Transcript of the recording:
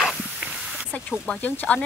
សាច់ជ្រូករបស់យើងឆ្អិន។